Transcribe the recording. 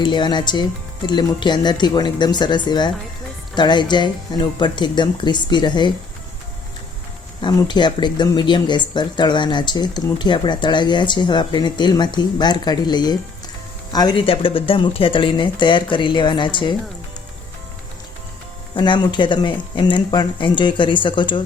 લેવાના છે, એટલે મુઠિયા અંદરથી પણ એકદમ સરસ એવા તળાઈ જાય અને ઉપરથી એકદમ ક્રિસ્પી રહે. આ મુઠિયા આપણે એકદમ મીડિયમ ગેસ પર તળવાના છે. તો મુઠિયા આપણા તળાઈ ગયા છે. હવે આપણે એને તેલમાંથી બહાર કાઢી લઈએ. આવી રીતે આપણે બધા મુઠિયા તળીને તૈયાર કરી લેવાના છે અને આ મુઠિયા તમે એમને પણ એન્જોય કરી શકો છો.